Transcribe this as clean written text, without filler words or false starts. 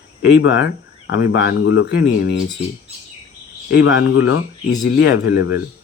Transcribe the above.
এইবার আমি বানগুলোকে নিয়ে নিয়েছি। এই বানগুলো ইজিলি অ্যাভেলেবেল।